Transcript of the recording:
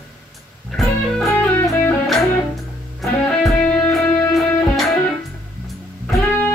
(no speech)